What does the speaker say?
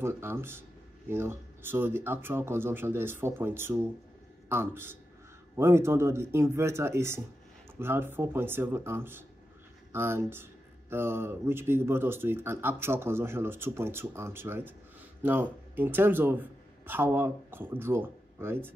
Amps, you know, so the actual consumption there is 4.2 amps. When we turned on the inverter AC, we had 4.7 amps, and which brought us to an actual consumption of 2.2 amps, right? Now, in terms of power draw, right?